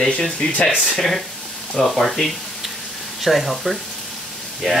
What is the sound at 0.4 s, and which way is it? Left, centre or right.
Speech, centre.